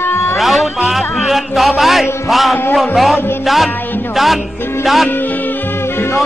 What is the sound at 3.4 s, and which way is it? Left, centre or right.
Speech, centre.